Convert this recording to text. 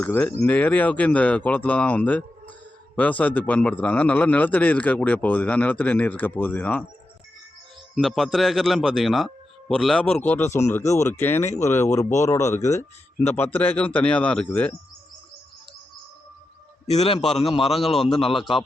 இருக்குது. இந்த ஏரியாவுக்கு இந்த குளத்துல தான் வந்து விவசாயத்துக்கு பயன்படுத்துகிறாங்க. நல்லா நிலத்தடி இருக்கக்கூடிய பகுதி தான், நிலத்தடி நீர் இருக்க பகுதி தான். இந்த 10.5 ஏக்கர்லேயும் பார்த்தீங்கன்னா ஒரு லேபர் குவார்ட்டர்ஸ் ஒன்று இருக்குது, ஒரு கேணி, ஒரு போரோடு இருக்குது. இந்த 10.5 ஏக்கரும் தனியாக தான் இருக்குது. இதுலேயும் பாருங்கள், மரங்கள் வந்து நல்லா காப்பு.